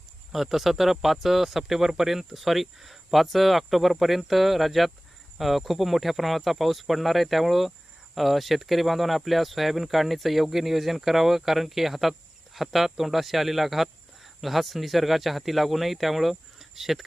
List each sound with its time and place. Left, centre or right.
0.3 s speech: centre